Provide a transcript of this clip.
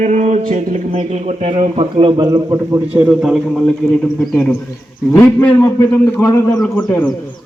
చేతులకి మైకులు కొట్టారు, పక్కలో బల్లం పొట్టు పొడిచారు, తలకి మళ్ళీ కిరీటం పెట్టారు, వీపు మీద 39 కోడల దెబ్బలు కొట్టారు.